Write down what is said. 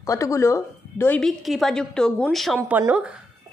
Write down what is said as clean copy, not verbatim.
কতগুলো দৈবিক কৃপাযুক্ত গুণসম্পন্ন।